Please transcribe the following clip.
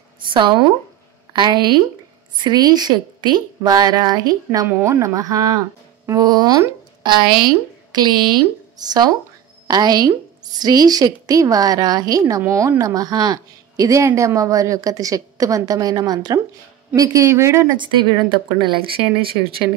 సౌ ఐం శ్రీ శక్తి వారాహి నమో నమః. ఓం ఐం క్లీం సౌ ఐం శ్రీ శక్తి వారాహి నమో నమః. ఇదే అండి అమ్మవారి యొక్క అతి శక్తివంతమైన మంత్రం. మీకు ఈ వీడియో నచ్చితే వీడియోని తప్పకుండా లైక్ చేయండి, షేర్ చేయండి.